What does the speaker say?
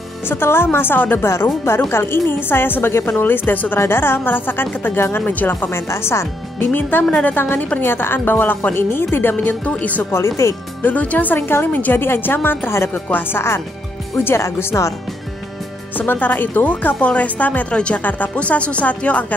Setelah masa Orde Baru, baru kali ini saya sebagai penulis dan sutradara merasakan ketegangan menjelang pementasan. Diminta menandatangani pernyataan bahwa lakon ini tidak menyentuh isu politik. Lelucon seringkali menjadi ancaman terhadap kekuasaan, ujar Agus Noor. Sementara itu, Kapolresta Metro Jakarta Pusat Susatyo Angka.